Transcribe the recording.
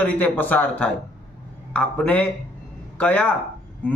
રીતે પસાર થાય. આપને કયા